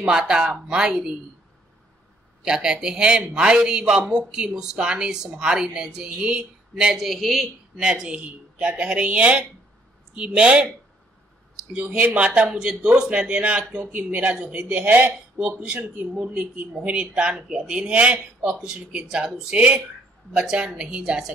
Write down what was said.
माता मायरी, क्या कहते हैं, मायरी व मुख की मुस्कानी संहारी न जेही न जेही न जेही। क्या कह रही हैं कि मैं जो है माता मुझे दोष न देना, क्योंकि मेरा जो हृदय है वो कृष्ण की मुरली की मोहिनी तान के अधीन है और कृष्ण के जादू से बचा नहीं जा सकता।